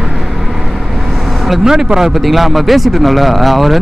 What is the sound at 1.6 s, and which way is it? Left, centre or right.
Speech, centre.